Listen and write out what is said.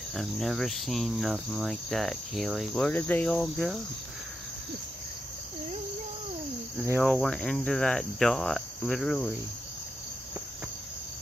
I've never seen nothing like that, Kaylee. Where did they all go? They all went into that dot, literally.